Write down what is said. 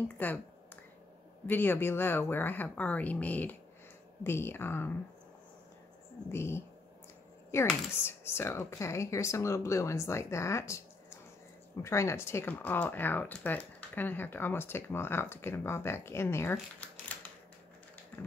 The video below where I have already made the earrings. So, okay, here's some little blue ones like that. I'm trying not to take them all out, but I kind of have to almost take them all out to get them all back in there. I'm